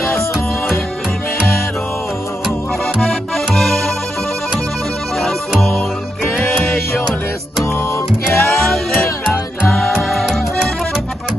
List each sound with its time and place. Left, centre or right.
3.0 s music: centre
8.4 s music: centre